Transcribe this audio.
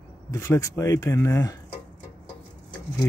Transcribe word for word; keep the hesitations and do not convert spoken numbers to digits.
The flex pipe, and uh, we